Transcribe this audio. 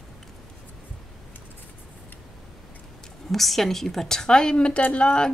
Muss ja nicht übertreiben mit der Lage.